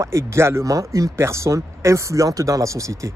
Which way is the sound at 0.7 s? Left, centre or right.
Right.